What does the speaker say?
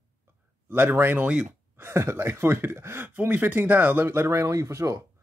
Let it rain on you. Like, fool me 15 times, let it rain on you for sure.